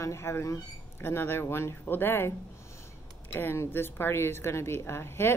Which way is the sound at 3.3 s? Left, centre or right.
Left.